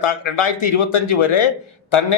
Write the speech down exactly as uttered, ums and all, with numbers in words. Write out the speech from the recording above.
രണ്ടായിരത്തി ഇരുപത്തഞ്ച് വരെ തന്നെ.